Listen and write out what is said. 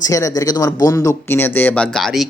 ছেলেদেরকে তোমার বন্দুক কিনে দেয় বা গাড়ি।